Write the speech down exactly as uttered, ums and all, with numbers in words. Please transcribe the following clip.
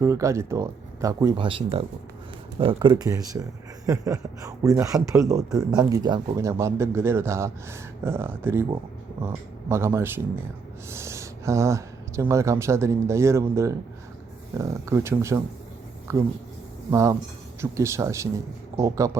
그것까지 또 다 구입하신다고 어, 그렇게 해서 우리는 한 톨도 더 남기지 않고 그냥 만든 그대로 다 어, 드리고 어, 마감할 수 있네요. 아, 정말 감사드립니다. 여러분들 어, 그 정성, 그 마음 주께서 하시니 꼭 갚아.